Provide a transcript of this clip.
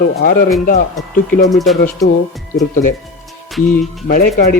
6ರಿಂದ 10 ಕಿಲೋಮೀಟರ್ರಷ್ಟು ಇರುತ್ತದೆ. ಈ ಮಳೆಕಾಡಿನ.